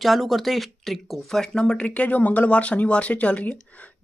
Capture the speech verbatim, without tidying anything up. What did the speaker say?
चालू करते हैं इस ट्रिक को। First number trick है जो मंगलवार शनिवार से चल रही है।